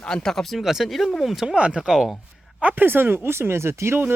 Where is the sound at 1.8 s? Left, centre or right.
Centre.